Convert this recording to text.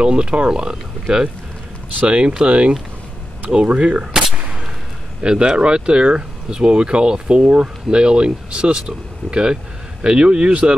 On the tarline, okay? Same thing over here. And that right there is what we call a four nailing system, okay? And you'll use that